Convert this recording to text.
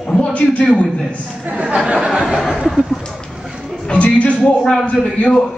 And what do you do with this? Do you just walk around and you're